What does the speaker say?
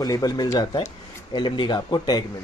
Label मिल जाता है, LMD का आपको टैग मिल।